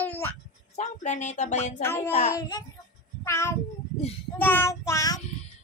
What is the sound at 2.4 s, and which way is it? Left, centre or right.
Child singing, centre.